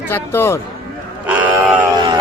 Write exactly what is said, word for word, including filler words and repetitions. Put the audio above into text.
পঁচাত্তর।